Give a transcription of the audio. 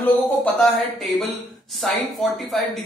लोगों को पता है टेबल साइन 45 degree.